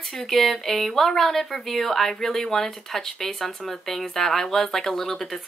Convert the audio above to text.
To give a well-rounded review, I really wanted to touch base on some of the things that I was like a little bit